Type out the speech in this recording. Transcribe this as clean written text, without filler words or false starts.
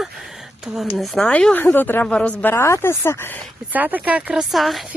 То не знаю, то треба розбиратися. І це така краса.